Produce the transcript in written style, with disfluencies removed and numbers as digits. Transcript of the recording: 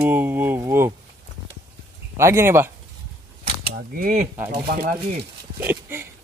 Wow. Lagi nih, Bah. Lagi, lobang lagi.